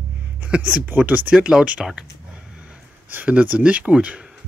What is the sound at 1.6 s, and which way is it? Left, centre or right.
Speech, right.